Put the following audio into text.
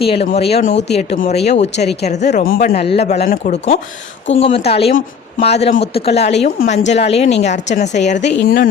7 முறையோ 108 முறையோ உச்சரிக்கிறது ரொம்ப நல்ல பலனை கொடுக்கும். குங்குமத்தாலையும் மாதுளை முத்துக்களாலையும் மஞ்சளாலையும் நீங்கள் அர்ச்சனை செய்கிறது இன்னும்.